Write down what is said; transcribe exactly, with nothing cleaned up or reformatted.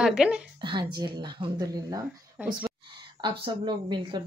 आगे ने? हाँ जी, अल्हम्दुलिल्लाह। उस आप सब लोग मिलकर।